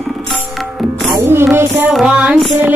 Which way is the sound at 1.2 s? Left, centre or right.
Right.